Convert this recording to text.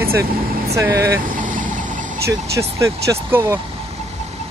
Це частково.